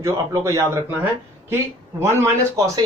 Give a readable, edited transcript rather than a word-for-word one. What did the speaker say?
जो आप लोग को याद रखना है कि 1 माइनस कॉस।